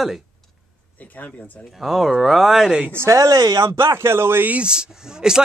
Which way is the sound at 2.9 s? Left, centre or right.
Right.